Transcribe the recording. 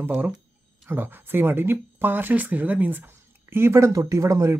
പവറും കണ്ടോ സെയിം ആയിട്ട്. ഇനി partial screenshot, that means ഇവിടം തൊട്ട് ഇവിടം വരെ.